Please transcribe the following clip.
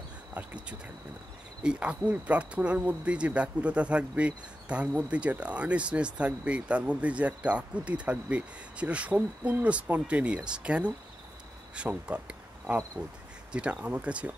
আর কিচ্ছু থাকবে না। এই আকুল প্রার্থনার মধ্যে যে ব্যাকুলতা থাকবে, তার মধ্যে যে একটা আর্নেস্টনেস থাকবে, তার মধ্যে যে একটা আকুতি থাকবে, সেটা সম্পূর্ণ স্পন্টেনিয়াস। কেন? সংকট, আপদ, যেটা আমার কাছে।